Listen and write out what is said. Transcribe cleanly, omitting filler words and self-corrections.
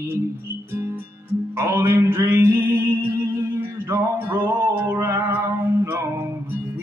All them dreams don't roll round on.